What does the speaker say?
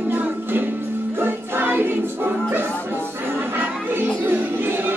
Good tidings for Christmas and a Happy New Year.